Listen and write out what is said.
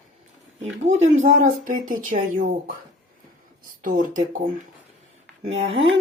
І будемо зараз пити чайок з тортиком. М'ягенький.